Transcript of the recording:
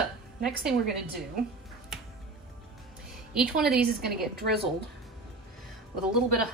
Next thing we're gonna do, each one of these is gonna get drizzled with a little bit of